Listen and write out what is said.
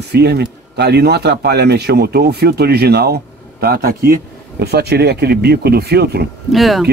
Firme, tá ali, não atrapalha mexer o motor. O filtro original, tá aqui. Eu só tirei aquele bico do filtro.